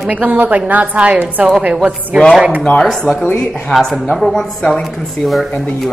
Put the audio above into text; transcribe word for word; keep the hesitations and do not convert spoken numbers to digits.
Make them look like not tired. So, okay, what's your well, trick? NARS, luckily, has the number one selling concealer in the U